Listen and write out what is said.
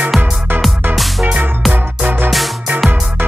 (no speech)